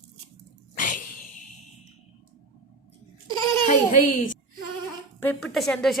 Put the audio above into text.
High high പെപ്പിട്ട സന്തോഷം.